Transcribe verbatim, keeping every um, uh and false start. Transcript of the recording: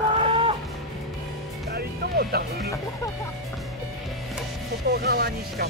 二人ともダブル。外側にしか。